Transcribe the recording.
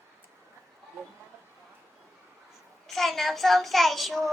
ใส่น้ำส้มสายชู